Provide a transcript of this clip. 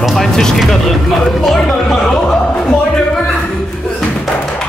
Noch ein Tischkicker drin. Moin, moin, hallo. Moin, Herr.